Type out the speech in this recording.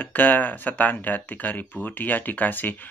Harga standar 3000, dia dikasih